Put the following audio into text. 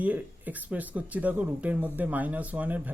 দিয়ে এক্সপ্রেস করছি। দেখো, রুটের মধ্যে মাইনাস ওয়ানের।